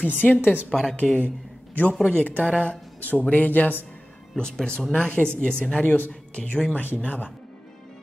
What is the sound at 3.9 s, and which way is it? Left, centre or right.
Music, left.